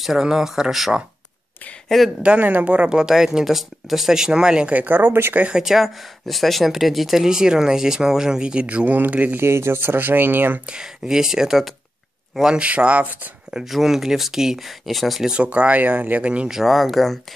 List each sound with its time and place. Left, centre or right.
0.2 s speech: centre
1.9 s speech: centre
2.4 s speech: right; by 4.6 s centre
4.8 s speech: right
5.5 s speech: centre; by 9.4 s right
9.4 s speech: right
10.7 s speech: centre
12.6 s speech: right
13.7 s speech: centre
15.3 s speech: right
16.4 s speech: centre